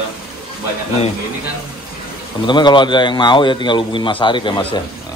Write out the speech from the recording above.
Banyak ini kan. Teman-teman kalau ada yang mau ya tinggal hubungin Mas Arif ya Mas ya.